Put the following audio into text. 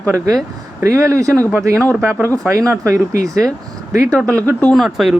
பேப்பருக்கு. ரீவேல்யூஷனுக்கு பார்த்தீங்கன்னா ஒரு பேப்பருக்கு 505 ருபீஸு, ரீடோட்டலுக்கு 205.